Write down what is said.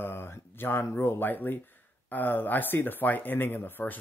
John real lightly. I see the fight ending in the first